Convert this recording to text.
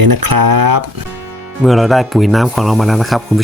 นะครับ เมื่อเราได้ปุ๋ยน้ำของเรามาแล้วนะครับคุณผู้